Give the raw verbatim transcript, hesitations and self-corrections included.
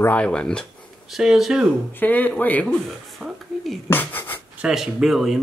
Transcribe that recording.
Ryland. Says who? Said, wait, who the fuck are you? It's actually Billy.